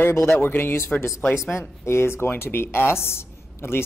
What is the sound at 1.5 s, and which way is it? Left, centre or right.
Speech, left.